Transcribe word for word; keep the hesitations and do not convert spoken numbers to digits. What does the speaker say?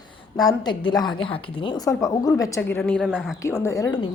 ನಾನು ತೆಗ್ದಿಲ್ಲ, ಹಾಗೆ ಹಾಕಿದ್ದೀನಿ. ಸ್ವಲ್ಪ ಉಗುರು ಬೆಚ್ಚಗಿರೋ ನೀರನ್ನು ಹಾಕಿ ಒಂದು ಎರಡು ನಿಮಿಷ.